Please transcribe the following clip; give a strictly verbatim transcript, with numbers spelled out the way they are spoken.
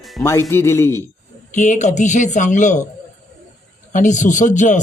माहिती दिली. की एक अतिशय चांगलं आणि सुसज्ज.